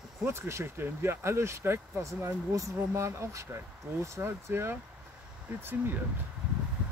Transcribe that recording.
Kurzgeschichte, in der alles steckt, was in einem großen Roman auch steckt. Bloß halt sehr dezimiert.